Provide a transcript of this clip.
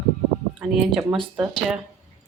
आणि यांच्या मस्त.